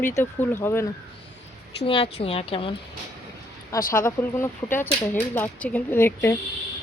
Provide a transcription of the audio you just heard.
তো ফুল হবে না, চুঁয়া চুঁয়া কেমন। আর সাদা ফুলগুলো ফুটে আছে তো হেভি লাগছে কিন্তু দেখতে।